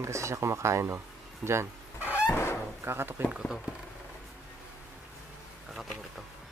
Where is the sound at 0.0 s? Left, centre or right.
Right.